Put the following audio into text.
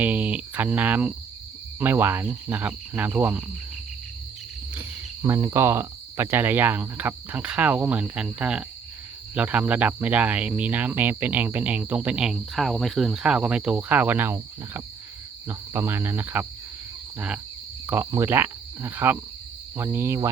คันน้ำ ไม่หวานนะครับ น้ำท่วม มันก็ปัจจัยหลายอย่างนะครับ ทั้งข้าวก็เหมือนกัน ถ้า เราทำระดับไม่ได้ มีน้ำแอเป็นแอ่งเป็นแอ่งตรงเป็นแอ่งข้าวก็ไม่ขึ้น ข้าวก็ไม่โตข้าวก็เน่านะครับ เนาะประมาณนั้นนะครับ นะฮะก็มืดแล้วนะครับ วันนี้วัน